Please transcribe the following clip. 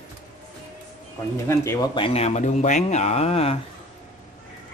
Còn những anh chị và các bạn nào mà đương bán ở.